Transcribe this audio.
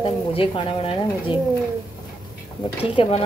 मुझे खाना बनाना मुझे, बट ठीक है, बना।